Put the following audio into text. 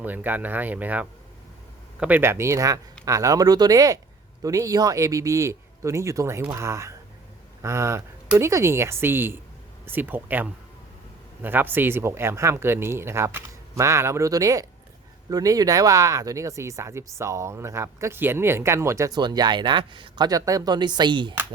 เหมือนกันนะฮะ เห็นไหมครับ ก็เป็นแบบนี้นะฮะ แล้วเรามาดูตัวนี้ ตัวนี้ยี่ห้อ ABB ตัวนี้อยู่ตรงไหนวะ ตัวนี้ก็นี่ไง C 16 แอมป์นะครับ C 16 แอมป์ห้ามเกินนี้นะครับ มาเรามาดูตัวนี้ รุ่นนี้อยู่ไหนวะตัวนี้ก็ C 32นะครับ ก็เขียนเหมือนกันหมดจากส่วนใหญ่นะ เขาจะเติมต้นด้วย C